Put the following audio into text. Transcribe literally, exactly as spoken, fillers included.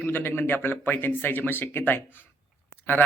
मित्रांनो, एक नंदी आपल्याला पळताना दिसायची मग शक्यता आहे.